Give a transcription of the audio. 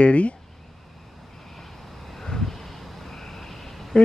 Kitty.